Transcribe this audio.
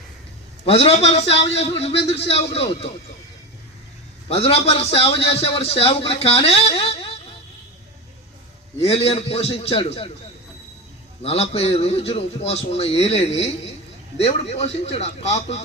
10 రూపాయలు సేవ చేసిన నువ్వెందుకు సేవకుడు అవుతావు? 10 రూపాయలకు సేవ చేసేవాడు సేవకుడు కానే ఏలియాను పోషించాడు. 40 రోజులు ఉపవాసం ఉన్న ఏలియాని దేవుడు పోషించాడు. ఆ కాకులతో.